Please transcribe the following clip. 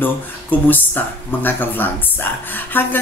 Kumusta mga ka-vlogs? Hanggang